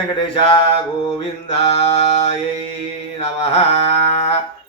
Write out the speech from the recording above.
వెంకటేశ గోవిందాయ నమః.